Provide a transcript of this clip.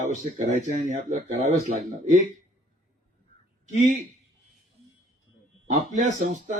आवश्यक करायचे आहे आणि हे आपल्याला करावंच लागणार. एक की आपल्या संस्था.